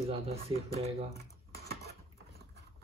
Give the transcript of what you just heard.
ज़्यादा सेफ रहेगा।